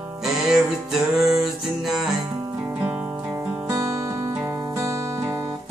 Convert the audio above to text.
Every Thursday night.